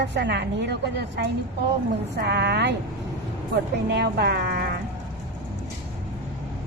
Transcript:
ลักษณะนี้เราก็จะใช้นิ้วโป้งมือซ้าย กดไปแนวบ่า